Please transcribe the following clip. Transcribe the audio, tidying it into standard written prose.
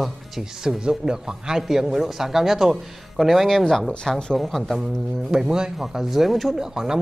chỉ sử dụng được khoảng 2 tiếng với độ sáng cao nhất thôi. Còn nếu anh em giảm độ sáng xuống khoảng tầm 70 hoặc là dưới một chút nữa, khoảng 50.